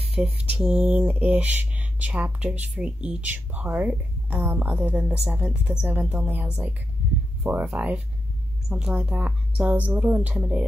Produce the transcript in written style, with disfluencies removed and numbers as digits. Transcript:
15-ish chapters for each part, other than the seventh. The seventh only has like 4 or 5, something like that. So I was a little intimidated.